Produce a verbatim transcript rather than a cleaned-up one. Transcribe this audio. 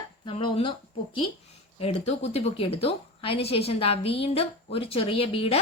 നമ്മളൊന്ന് പൊക്കി എടുത്തു, കുത്തിപ്പൊക്കി എടുത്തു. അതിനുശേഷം ദാ വീണ്ടും ഒരു ചെറിയ ബീഡ്.